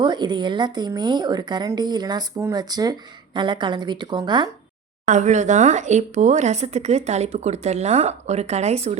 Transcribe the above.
இது எல்லாத்தையுமே ஒரு கரண்டி இல்லைனா ஸ்பூன் வச்சு நல்லா கலந்து விட்டுக்கோங்க. அவ்வளோதான். இப்போது ரசத்துக்கு தாளிப்பு கொடுத்துடலாம். ஒரு கடாய் சூடு.